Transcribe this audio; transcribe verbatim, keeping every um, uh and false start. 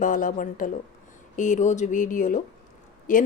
బాల వంటలు. ఈరోజు వీడియోలో.